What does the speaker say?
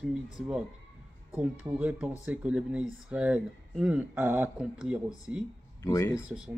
Mitzvot qu'on pourrait penser que les Bnei Israël ont à accomplir aussi, puisque ce sont